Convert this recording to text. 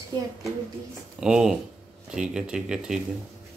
की एक्टिविटीज। ओ ठीक है ठीक है ठीक है।